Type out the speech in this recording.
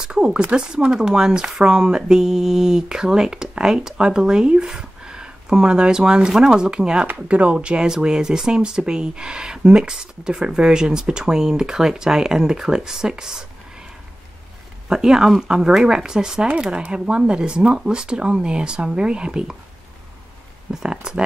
Cool, because this is one of the ones from the Collect 8, I believe, from one of those ones. When I was looking up good old Jazwares, there seems to be mixed different versions between the Collect 8 and the Collect 6. But yeah, I'm very rapt to say that I have one that is not listed on there, so I'm very happy with that. So